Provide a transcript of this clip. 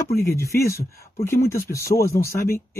Por que é difícil? Porque muitas pessoas não sabem.